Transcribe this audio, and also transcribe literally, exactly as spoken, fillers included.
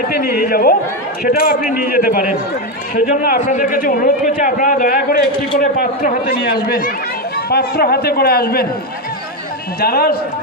নিয়ে যাব, সেটাও আপনি নিয়ে যেতে পারেন। সেজন্য আপনাদের কাছে অনুরোধ করছি, আপনারা দয়া করে একটি করে পাত্র হাতে নিয়ে আসবেন, পাত্র হাতে করে আসবেন। যারা।